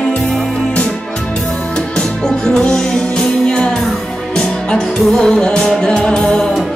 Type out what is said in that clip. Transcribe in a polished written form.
Укрой меня от холода.